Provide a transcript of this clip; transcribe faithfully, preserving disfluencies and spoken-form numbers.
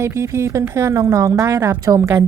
พี่ๆเพื่อนๆน้องๆได้รับชมกัน